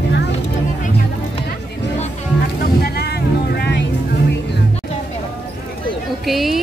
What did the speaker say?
Hotdog na lang, no rice. Oh, wait lang. Okay.